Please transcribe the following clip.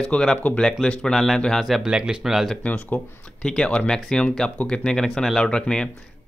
इसको अगर आपको ब्लैक लिस्ट में डालना है तो यहाँ से आप ब्लैक लिस्ट में डाल सकते हैं उसको, ठीक है। और मैक्सिमम आपको कितने कनेक्शन अलाउड रखने हैं।